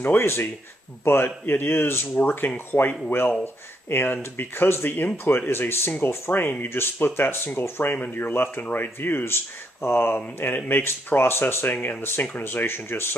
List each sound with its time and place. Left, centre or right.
0.0 s speech: left
2.1 s speech: left